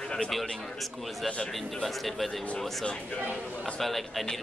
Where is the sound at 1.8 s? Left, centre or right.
Centre.